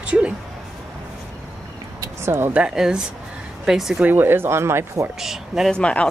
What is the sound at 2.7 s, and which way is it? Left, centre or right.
Speech, centre.